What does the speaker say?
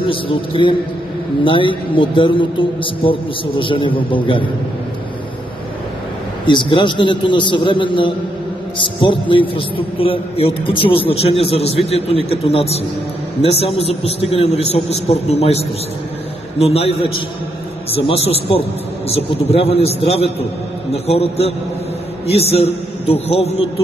За да открием най-модерното спортно съоръжение в България. Изграждането на съвременна спортна инфраструктура е от ключово значение за развитието ни като нация, не само за постигане на високо спортно майсторство, но най-вече за масов спорт, за подобряване здравето на хората и за духовното.